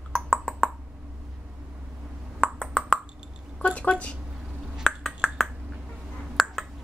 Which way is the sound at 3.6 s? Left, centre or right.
Left.